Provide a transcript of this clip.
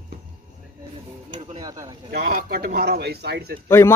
मेरे को नहीं आता ना। क्या कट मारा भाई साइड से। ओए।